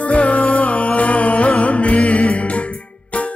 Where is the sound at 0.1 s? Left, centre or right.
Left.